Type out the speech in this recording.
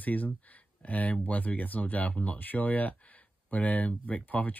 Season. Whether he gets another driver, I'm not sure yet. But Rick Parfitt.